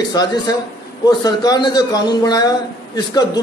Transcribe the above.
एक साजिश है और सरकार ने जो कानून बनाया है इसका।